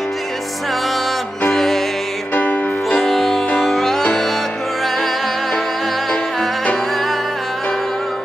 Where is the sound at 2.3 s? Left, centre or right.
Left.